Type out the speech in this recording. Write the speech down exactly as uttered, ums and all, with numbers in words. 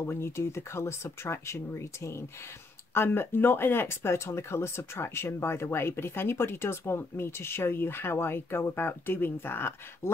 When you do the colour subtraction routine. I'm not an expert on the colour subtraction, by the way, but if anybody does want me to show you how I go about doing that,